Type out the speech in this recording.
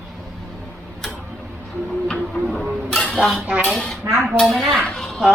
ต้องใช้ น้ำพอไหมน่ะ พอ